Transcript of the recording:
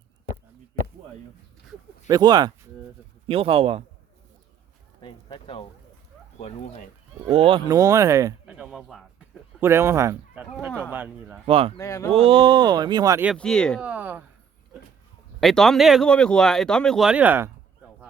ไปคั่ว หิวข้าวบ่ ให้เขาเจ้าขัวหนูให้ โอ้หนูมาไส เขาเจ้ามาฝาก ผู้ใดเอามาฝาก จากเขาเจ้าบ้านนี่ล่ะ บ่ แน่นอน โอ้ยมีฮอด FC ไอ้ตอมเด้คือบ่ไปขัวไอ้ตอมไปขัวนี่ล่ะ เจ้าภา